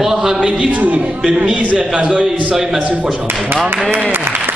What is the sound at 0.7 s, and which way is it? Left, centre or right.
Speech, right.